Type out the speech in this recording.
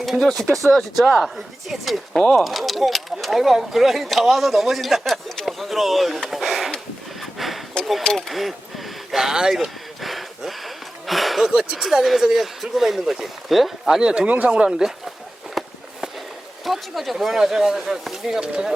힘들어 죽겠어요, 진짜. 미치겠지? 어. 아이고, 아이고, 그러니 다 와서 넘어진다. 힘들어. 콩콩콩. 아이고. 어? 그거 찍지 않으면서 그냥 들고만 있는 거지. 예? 아니에요, 동영상으로 하는데. 더 찍어줘. 그만하자, 가서 저 인생이.